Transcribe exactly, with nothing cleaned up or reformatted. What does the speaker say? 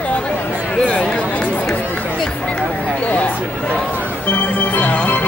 Yeah. Yeah. So.